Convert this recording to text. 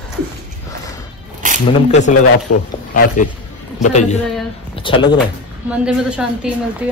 Madam कैसे लगा आपको आके, बताइए? अच्छा लग रहा है। मंदिर में तो शांति मिलती है।